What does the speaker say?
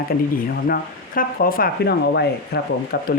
กันดีๆนะครับเนาะครับขอฝากพี่น้องเอาไว้ครับผมกับตัว